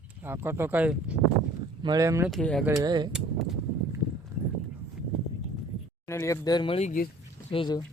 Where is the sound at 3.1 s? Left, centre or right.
Centre.